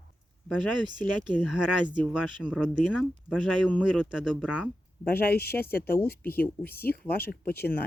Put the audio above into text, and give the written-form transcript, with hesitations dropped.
Бажаю всіляких гараздів вашим родинам, бажаю миру та добра, бажаю щастя та успіхів у всіх ваших починаннях.